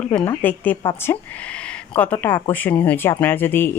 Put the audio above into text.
ভুলবেন না। দেখতেই পাচ্ছেন কতটা আকর্ষণীয় হয়েছে। আপনারা যদি